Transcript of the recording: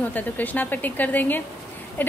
होता है तो कृष्णा पे टिक कर देंगे।